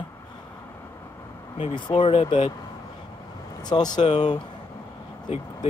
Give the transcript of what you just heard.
maybe Florida, but it's also, they